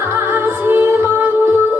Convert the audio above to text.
하지만.